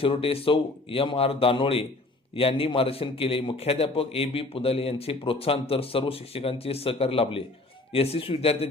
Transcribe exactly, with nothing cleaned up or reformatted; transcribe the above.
शिरोटे, सौ M R Danole यांनी मार्गदर्शन केले. मुख्याध्यापक ए बी पुदाले यांचे प्रोत्साहन तर सर्व शिक्षकांचे सहकार्य लाभले. यशस्वी विद्यार्थ्यांचे.